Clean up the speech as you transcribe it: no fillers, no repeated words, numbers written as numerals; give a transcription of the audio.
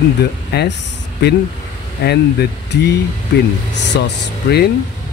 The S pin and the D pin, source pin.